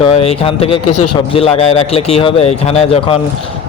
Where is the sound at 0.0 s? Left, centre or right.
Left.